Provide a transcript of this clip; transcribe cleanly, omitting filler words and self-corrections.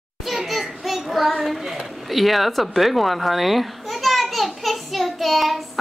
This big one. Yeah, that's a big one, honey. Look at the picture this.